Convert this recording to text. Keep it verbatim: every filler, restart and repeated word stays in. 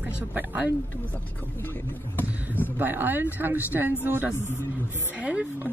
Ich glaube, bei allen, du musst auf die Kupplung treten. Bei allen Tankstellen so, dass es Self- und